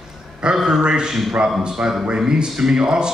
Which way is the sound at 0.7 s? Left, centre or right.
Right.